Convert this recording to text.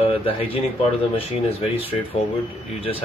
The hygienic part of the machine is very straightforward. You just